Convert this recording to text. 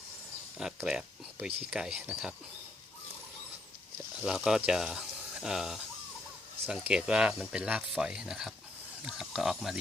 แกลบปุ๋ยขี้ไก่นะครับ เราก็จะ สังเกตว่ามันเป็นรากฝอยนะครับ ก็ออกมาดี